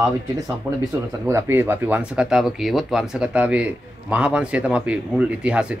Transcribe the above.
පාවිච්චි වෙන්නේ සම්පූර්ණ බිසෝවරුන් සඳහා. මොකද අපි වංශ කතාව කියවොත් වංශ කතාවේ මහා වංශය තමයි අපි මුල් ඉතිහාසය.